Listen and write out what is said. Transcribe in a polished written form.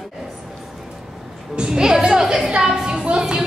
Okay, so music stops, you will see.